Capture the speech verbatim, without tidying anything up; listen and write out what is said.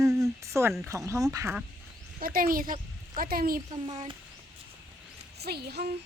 ส่วนของห้องพัก ก็จะมีสักก็จะมีประมาณ สี่ห้อง